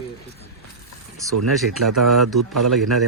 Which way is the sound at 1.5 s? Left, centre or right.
Centre.